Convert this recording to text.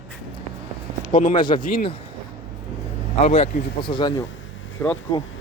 Po numerze VIN albo jakimś wyposażeniu w środku.